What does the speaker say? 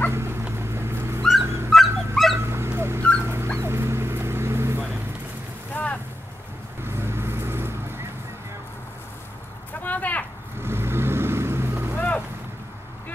Stop. Come on back. Move.